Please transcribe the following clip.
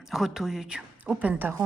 Готують у Пентагоні.